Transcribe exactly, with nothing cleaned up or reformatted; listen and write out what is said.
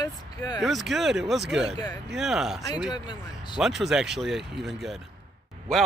It's good. It was good. It was good. Really good. Yeah. So we- I enjoyed my lunch. Lunch was actually even good. Well.